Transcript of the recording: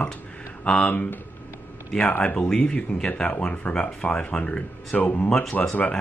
Yeah, I believe you can get that one for about 500. So much less, about